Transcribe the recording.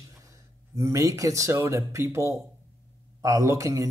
Make it so that people are looking in.